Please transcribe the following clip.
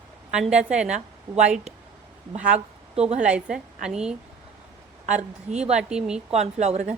अंड्याचा आहे ना व्हाईट भाग तो घालायचा आहे आणि अर्धी वाटी मी कॉर्नफ्लॉवर घातली.